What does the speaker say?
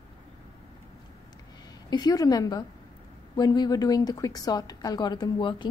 If you remember, when we were doing the quicksort algorithm working,